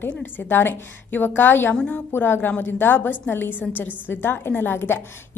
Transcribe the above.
ನಡೆಸಿದ್ದಾನೆ. ಯುವಕ ಯಮನಾಪುರ ಗ್ರಾಮದಿಂದ ಬಸ್ನಲ್ಲಿ ಸಂಚರಿಸುತ್ತಿದ್ದ ಎನ್ನಲಾಗಿದೆ.